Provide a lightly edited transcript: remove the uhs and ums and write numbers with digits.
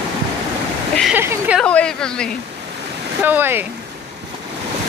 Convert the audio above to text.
Get away from me. Go away.